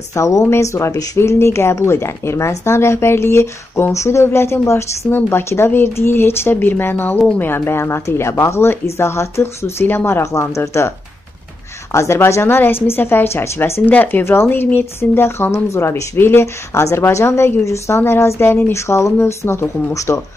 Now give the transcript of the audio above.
Salome Zurabişvilini qəbul edən Ermənistan rəhbərliyi qonşu dövlətin başçısının Bakıda verdiyi heç də birmənalı olmayan bəyanatı ilə bağlı izahatı xüsusilə maraqlandırdı. Azərbaycana rəsmi səfər çərçivəsində fevralın 27-sində xanım Zurabişvili Azərbaycan və Gürcüstan ərazilərinin işğalı mövzusuna toxunmuşdu.